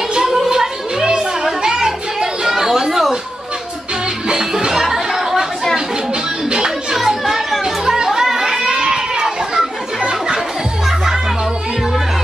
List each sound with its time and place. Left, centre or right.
0.5 s music: right
4.7 s chatter: centre
6.9 s chatter: centre
7.6 s children playing: centre